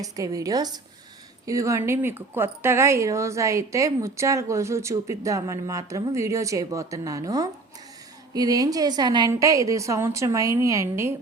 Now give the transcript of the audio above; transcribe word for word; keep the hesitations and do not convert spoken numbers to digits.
SK videos. ఇదిగోండి, మీకు కొత్తగా ఈరోజు అయితే ముత్యాల గొలుసు చూపిద్దామని మాత్రము వీడియో చేయబోతున్నాను. ఇది ఏం చేశానంటే, ఇది సంవత్సరం అయినాయి అండి.